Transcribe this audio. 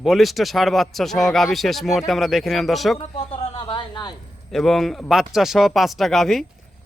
বলিষ্ঠ ষাঁড় বাচ্চা সহ গাভী শেষ মুহূর্তে আমরা দেখে নিলাম দর্শক। কোনো প্রতারণা ভাই নাই। এবং বাচ্চা সহ 5টা গাভী।